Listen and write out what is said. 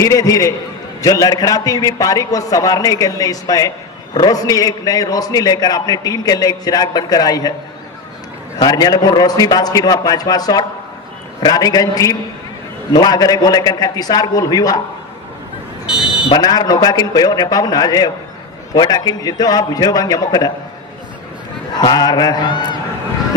धीरे धीरे जो लड़खड़ाती हुई पारी को संवारने के लिए इसमें रोशनी, एक नई रोशनी लेकर अपने टीम के लिए एक चिराग बनकर आई है। और नेलबो रोशनी बास्की नोआ पांचवा शॉट रानीगंज टीम नोआ अगर गोल लेकन खान तिसार गोल हुआ। बनार नौका किन कोयो नेपाव ना जे पोटा किन जितो आ बुझे बांग ᱧᱟᱢᱚᱜ ᱠᱟᱱᱟ। और।